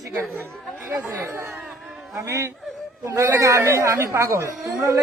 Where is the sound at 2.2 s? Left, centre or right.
Right.